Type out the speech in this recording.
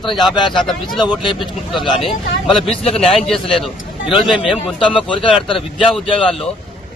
56% బీసీల ఓట్లు వేయించుకుంటున్నారు కానీ మళ్ళీ బీసీలకు న్యాయం చేసలేదు. ఈరోజు మేము గొంతమ్మ కోరికలు ఆడుతున్నారు విద్యా ఉద్యోగాల్లో.